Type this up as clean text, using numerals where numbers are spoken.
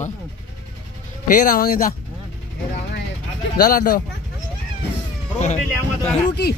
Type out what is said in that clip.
फिर आवांगे, जा। जा लाडो। फ्रूटी।